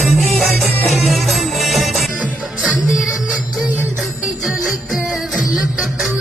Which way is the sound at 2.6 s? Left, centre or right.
Centre.